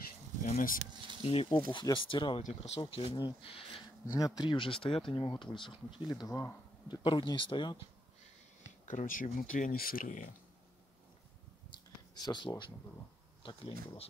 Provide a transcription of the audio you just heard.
И обувь, я стирал эти кроссовки, они дня три уже стоят и не могут высохнуть. Или два. Пару дней стоят. Короче, внутри они сырые. Все сложно было. Так лень было.